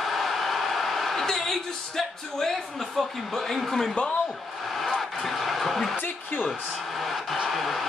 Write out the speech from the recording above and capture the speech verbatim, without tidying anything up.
He just stepped away from the fucking incoming ball. Ridiculous.